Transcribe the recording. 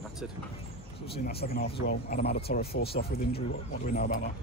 Mattered. So we've seen that second half as well. Adam Adetoro forced off with injury. What do we know about that?